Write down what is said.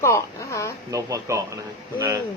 เกาะนะคะ นกมาเกาะนะนะ